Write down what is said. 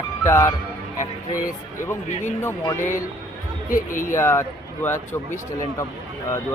Actor, actress এবং বিভিন্ন মডেলকে এই 2024 ট্যালেন্ট অফ।